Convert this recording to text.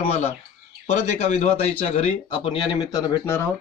मला परत एका विधवाताईच्या घरी आपण या निमित्तानं भेटणार आहोत.